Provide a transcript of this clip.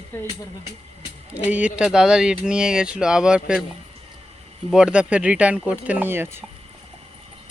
এই ইটটা দাদার ইট নিয়ে গেছিলো, আবার ফের বর্দা ফের রিটার্ন করতে নিয়ে যাচ্ছে।